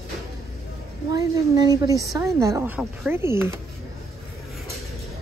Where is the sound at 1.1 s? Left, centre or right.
Centre.